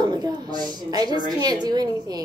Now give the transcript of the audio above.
Oh my gosh. I just can't do anything.